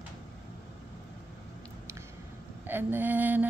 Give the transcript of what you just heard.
And then